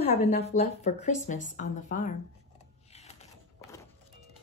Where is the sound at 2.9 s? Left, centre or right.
Centre.